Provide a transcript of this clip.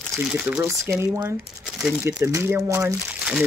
So you get the real skinny one, then you get the medium one, and then